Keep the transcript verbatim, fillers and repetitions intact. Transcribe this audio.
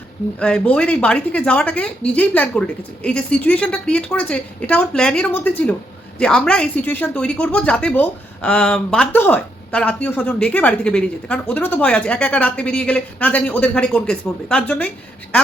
বউয়ের এই বাড়ি থেকে যাওয়াটাকে নিজেই প্ল্যান করে রেখেছে। এই যে সিচুয়েশনটা ক্রিয়েট করেছে, এটা ওর প্ল্যানের মধ্যে ছিল যে আমরা এই সিচুয়েশন তৈরি করব যাতে বউ বাধ্য হয় তার আত্মীয় স্বজন ডেকে বাড়ি থেকে বেরিয়ে যেতে, কারণ ওদেরও তো ভয় আছে একা একা রাতে বেরিয়ে গেলে না জানি ওদের ঘাড়ে কোন কেস পড়বে। তার জন্যই।